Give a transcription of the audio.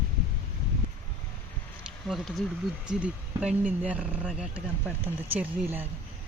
ఒకటి చూడు బుజ్జిది పండింది, ఎర్రగట్ట కనపడుతుంది చెర్రీలాగా.